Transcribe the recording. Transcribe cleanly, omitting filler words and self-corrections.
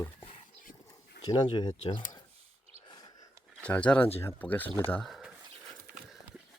지난주에 했죠. 잘 자란지 한번 보겠습니다.